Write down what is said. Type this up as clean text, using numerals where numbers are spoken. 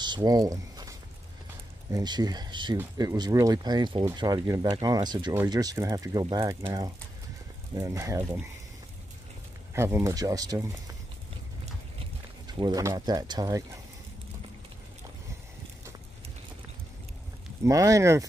Swollen. And it was really painful to try to get them back on. I said, "Joy, you're just going to have to go back now and have them adjust them to where they're not that tight." Mine are